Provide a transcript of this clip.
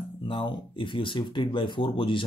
Now if you shift it by 4 position.